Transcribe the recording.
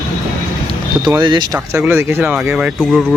তো তোমাদের যে স্ট্রাকচারগুলো দেখেছিলাম আগের বারে টুকরো টুকরো।